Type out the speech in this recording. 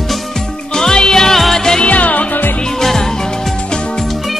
Oyo, dariyo ko weli warata.